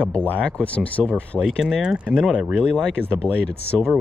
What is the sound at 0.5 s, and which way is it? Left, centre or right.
Speech, left.